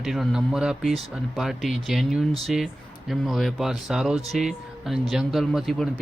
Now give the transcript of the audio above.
પાર્ટીનો નંબર આપીશ અને પાર્ટી જેન્યુન છે, એમનો વેપાર સારો છે અને જંગલમાંથી પણ.